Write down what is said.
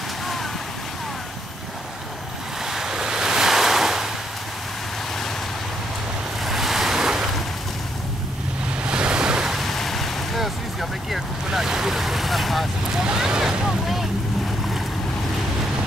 No, sì, perché è coconut, coconut.